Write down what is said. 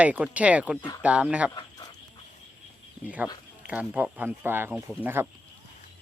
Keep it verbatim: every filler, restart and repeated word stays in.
ค์กดแชร์กดติดตามนะครับ นี่ครับ การเพาะพันธุ์ปลาของผมนะครับ